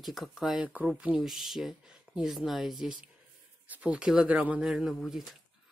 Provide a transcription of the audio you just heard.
Какая крупнющая. Не знаю, здесь с полкилограмма, наверное, будет.